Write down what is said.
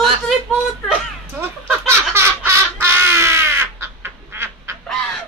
Putre, putre.